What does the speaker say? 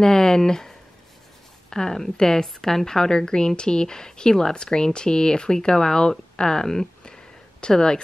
Then this gunpowder green tea. He loves green tea. If we go out to like